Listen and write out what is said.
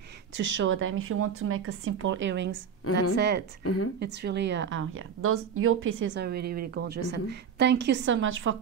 to show them. If you want to make a simple earrings, that's it. It's really, yeah, your pieces are really, really gorgeous. And thank you so much for